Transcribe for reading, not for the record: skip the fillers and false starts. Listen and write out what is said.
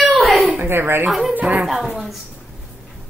Okay, ready? I didn't know what that was.